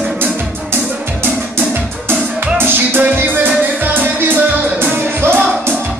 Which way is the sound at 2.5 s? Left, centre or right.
Right.